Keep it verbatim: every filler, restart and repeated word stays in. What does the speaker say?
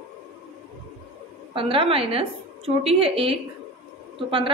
पंद्रह माइनस चोटी है एक, तो पंद्रह।